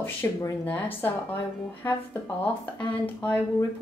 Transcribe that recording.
Of shimmer in there, so I will have the bath and I will report.